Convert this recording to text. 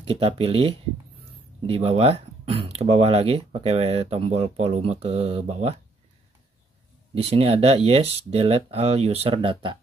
Kita pilih di bawah, ke bawah lagi pakai tombol volume ke bawah. Di sini ada yes, delete all user data.